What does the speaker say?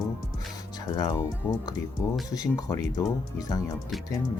잘 나오고 그리고 수신거리도 이상이 없기 때문에.